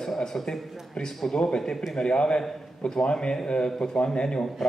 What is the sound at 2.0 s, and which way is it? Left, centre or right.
A man's voice, left.